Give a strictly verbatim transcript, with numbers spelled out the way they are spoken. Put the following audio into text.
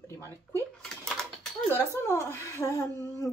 Rimane qui. Allora, sono ehm,